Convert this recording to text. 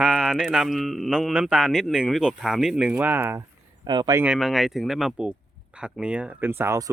แนะนำน้องน้ำตาลนิดหนึ่งพี่กบถามนิดหนึ่งว่าไปไงมาไงถึงได้มาปลูกผักนี้เป็นสาว